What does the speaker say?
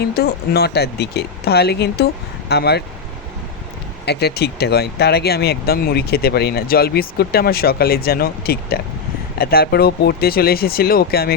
কিন্তু 9টার দিকে, তাহলে কিন্তু আমার একটা ঠিকঠাক হয়। তার আগে আমি একদম মুড়ি খেতে পারি না। জল বিস্কুটটা আমার সকালের যেন ঠিকঠাক। আর তারপরে ও পড়তে চলে এসেছিলো, ওকে আমি।